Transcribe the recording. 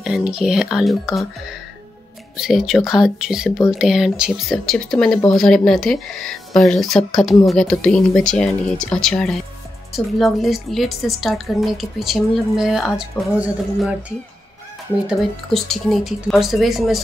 And ये है आलू का से चोखा जिसे बोलते हैं, एंड चिप्स। तो मैंने बहुत सारे बनाए थे पर सब खत्म हो गया, तो तीन ही बचे एंड ये अचार है। सो ब्लॉग लेट से स्टार्ट करने के पीछे मतलब मैं आज बहुत ज़्यादा बीमार थी, मेरी तबीयत कुछ ठीक नहीं थी और सुबह से मैं।